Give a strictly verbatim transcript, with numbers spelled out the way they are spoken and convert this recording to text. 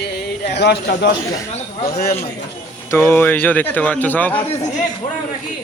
দশটা দশটা। তো এই যে দেখতে পাচ্ছ সব।